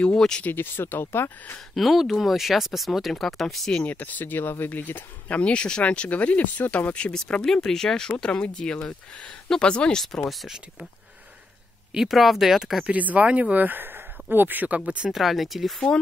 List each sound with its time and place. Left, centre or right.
0.0 s speech: centre
0.4 s speech: left
1.8 s speech: centre
3.8 s speech: left
5.4 s speech: centre
11.9 s speech: centre
12.8 s speech: right
15.0 s speech: centre